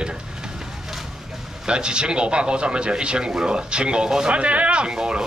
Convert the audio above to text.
来1500块上面一个，1500落啊，1500块上面一个，1500落。